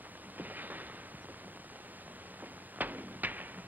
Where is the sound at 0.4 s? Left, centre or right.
Right.